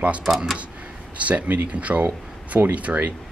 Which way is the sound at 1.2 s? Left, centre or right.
Right.